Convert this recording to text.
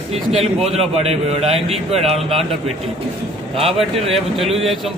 తీసుకెళ్లి బోధులో పడైపోయాడు. ఆయన దిగిపోయాడు వాళ్ళని దాంట్లో పెట్టి. కాబట్టి రేపు తెలుగుదేశం